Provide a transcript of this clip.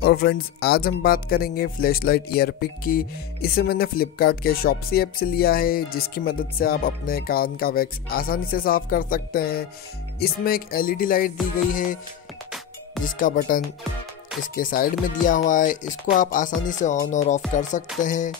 और फ्रेंड्स, आज हम बात करेंगे flash light year pick की। इसे मैंने फ्लिपकार्ट के शॉप्सी ऐप से लिया है, जिसकी मदद से आप अपने कान का वैक्स आसानी से साफ़ कर सकते हैं। इसमें एक LED light दी गई है, जिसका बटन इसके साइड में दिया हुआ है। इसको आप आसानी से ऑन और ऑफ कर सकते हैं।